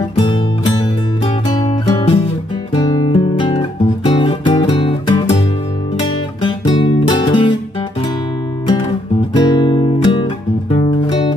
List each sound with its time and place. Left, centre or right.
1.2 s music: left
6.4 s music: centre
9.3 s music: centre